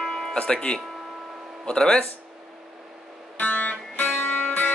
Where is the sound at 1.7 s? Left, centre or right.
Centre.